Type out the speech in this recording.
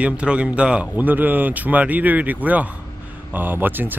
이음트럭입니다. 오늘은 주말 일요일이고요. 멋진 차.